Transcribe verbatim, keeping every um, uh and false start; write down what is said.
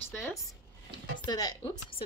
This so that, oops, so